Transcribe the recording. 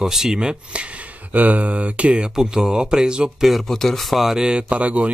Sime, che appunto ho preso per poter fare paragoni.